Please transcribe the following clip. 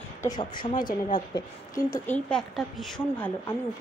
এটা সবসময় জেনে রাখবে। কিন্তু এই প্যাকটা ভীষণ ভালো। আমি।